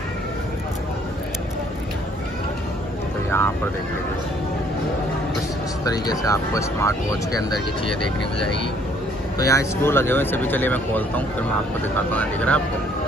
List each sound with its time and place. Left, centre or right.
3.3 s vehicle: centre
5.9 s speech: centre
9.4 s speech: centre